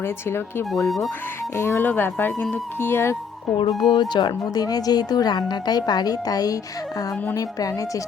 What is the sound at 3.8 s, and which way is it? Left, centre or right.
Speech, left.